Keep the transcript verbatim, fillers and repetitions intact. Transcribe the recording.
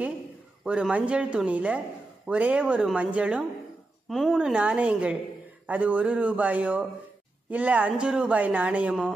ஒரு மஞ்சள் துணியில் ஒரே ஒரு மஞ்சளும் மூணு நாணயங்கள், அது ஒரு ரூபாயோ இல்லை அஞ்சு ரூபாய் நாணயமோ.